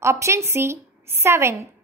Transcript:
Option C 7.